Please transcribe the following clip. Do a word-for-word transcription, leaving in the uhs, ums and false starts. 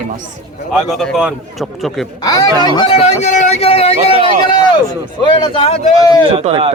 মাছ। আর কতক্ষণ? চকচকে ছোট্ট আরেকটা।